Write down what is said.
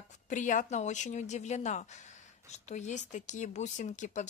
Приятно очень удивлена, что есть такие бусинки под